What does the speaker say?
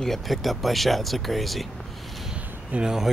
You get picked up by shads like crazy. You know,